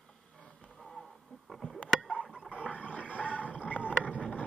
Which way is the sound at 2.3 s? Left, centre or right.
Centre.